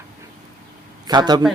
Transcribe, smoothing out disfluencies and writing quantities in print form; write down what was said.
ครับท่าน